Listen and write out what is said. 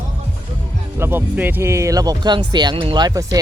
ระบบเวทีระบบเครื่องเสียง 100%